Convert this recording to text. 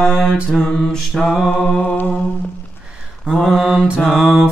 Altem Staub und auf.